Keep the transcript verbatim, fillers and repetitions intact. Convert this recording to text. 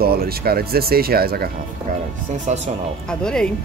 Dólares, cara. dezesseis reais a garrafa, cara. Sensacional. Adorei.